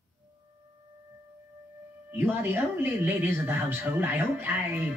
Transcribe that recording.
You are the only ladies of the household. I hope I...